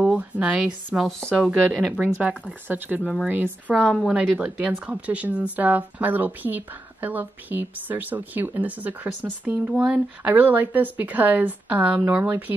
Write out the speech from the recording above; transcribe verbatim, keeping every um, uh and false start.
Nice, smells so good, and it brings back like such good memories from when I did like dance competitions and stuff. My little Peep. I love Peeps. They're so cute, and this is a Christmas themed one. I really like this because um, normally Peeps